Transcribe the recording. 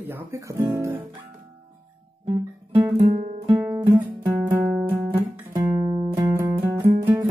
यहाँ पे खत्म होता है।